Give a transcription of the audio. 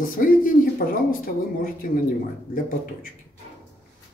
За свои деньги, пожалуйста, вы можете нанимать для поточки.